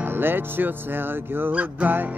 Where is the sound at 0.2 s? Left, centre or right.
Right.